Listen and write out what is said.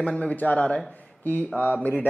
मन में विचार आ रहा है कि मेरी